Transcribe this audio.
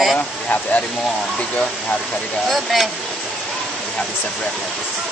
You have to add it more or bigger. You have to cut it out. You have to separate like this.